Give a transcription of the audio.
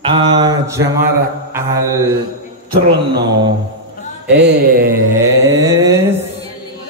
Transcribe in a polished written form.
A llamar al trono es.